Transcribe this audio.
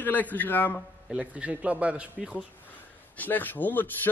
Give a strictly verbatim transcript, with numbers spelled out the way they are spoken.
Elektrische ramen, elektrische inklapbare spiegels. Slechts honderdzeventig.